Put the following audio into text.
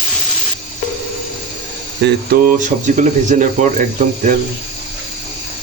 তো সবজিগুলো ভেজে নেওয়ার পর একদম তেল।